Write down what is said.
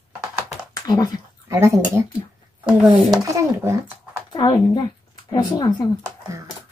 알바생. 알바생들이요? 그럼 이건 사장님 누구야? 따로 있는데 별로 신경 안 쓰는 거. 아.